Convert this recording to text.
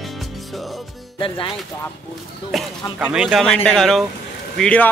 अंदर जाएं तो आप बोल दो, हम कमेंट वमेंट करो वीडियो।